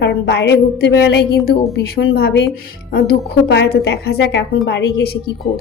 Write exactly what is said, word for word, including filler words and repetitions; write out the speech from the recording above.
কারণ বাইরে ঘুরতে বেরোলে কিন্তু ও ভীষণভাবে দুঃখ পায়। তো দেখা যাক এখন বাড়ি গিয়ে সে কী করছে।